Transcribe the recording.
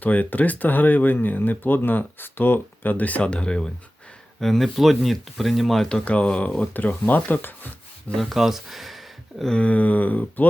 Стоїть 300 гривень, неплодна 150 гривень. Неплодні приймаю тільки від трьох маток заказ.